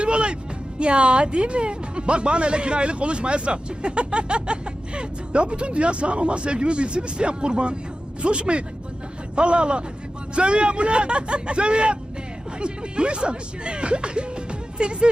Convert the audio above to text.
Mi olayım? Ya değil mi? Bak bana hele kinayeli konuşma Esra. Ya bütün dünya sana olan sevgimi bilsin isteyen kurban. Suç mu? Allah Allah. Seviyem ulan! Seviyem! Duyuyorsan. Seni.